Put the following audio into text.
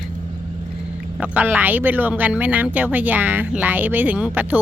แล้วก็ไหลไปรวมกันแม่น้ำเจ้าพระยา ไหลไปถึงปทุม